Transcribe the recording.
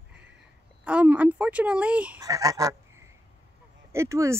Unfortunately, it was